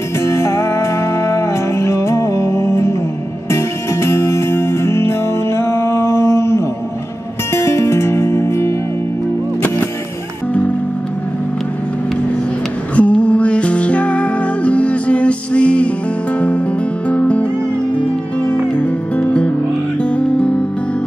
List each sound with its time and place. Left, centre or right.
0.2 s music: left
12.9 s music: left